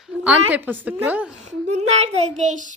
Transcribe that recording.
Antep fıstıklı. Bunlar da değişik.